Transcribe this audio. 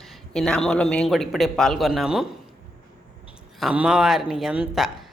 ఈ నామంలో మేము కూడా ఇప్పుడే పాల్గొన్నాము. అమ్మవారిని ఎంత